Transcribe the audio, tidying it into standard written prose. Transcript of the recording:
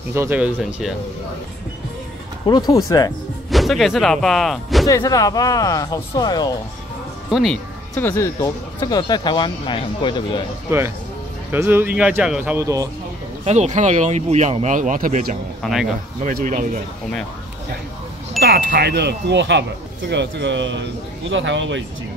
你说这个是神器啊？Bluetooth 哎，这个也是喇叭，这也是喇叭，好帅哦。问你，这个是多？这个在台湾买很贵，对不对？对，可是应该价格差不多。但是我看到一个东西不一样，我要特别讲了。好，哪一个？你都没注意到，对不对？我没有。大台的 Google Hub，这个不知道台湾会不会引进。